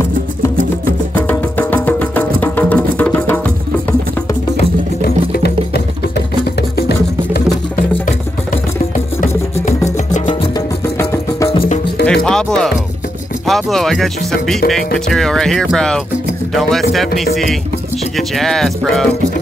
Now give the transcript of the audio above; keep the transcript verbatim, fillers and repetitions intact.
Hey, Pablo. Pablo, I got you some beat bank material right here, bro. Don't let Stephanie see. She get your ass, bro.